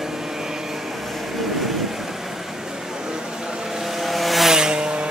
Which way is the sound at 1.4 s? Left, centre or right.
Centre.